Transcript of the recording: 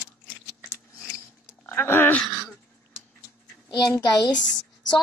Ayan guys. So,